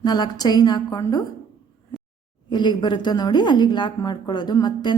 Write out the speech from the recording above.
4 chain ಹಾಕ್ಕೊಂಡು ಎಲ್ಲಿಗೆ ಬರುತ್ತೋ ನೋಡಿ ಅಲ್ಲಿಗೆ ಲಾಕ್ ಮಾಡ್ಕೊಳ್ಳೋದು. ಮತ್ತೆ.